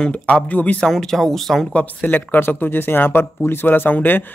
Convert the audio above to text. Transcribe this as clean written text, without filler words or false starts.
आप जो भी साउंड चाहो उस साउंड को आप सेलेक्ट कर सकते हो। जैसे यहाँ पर पुलिस वाला साउंड है।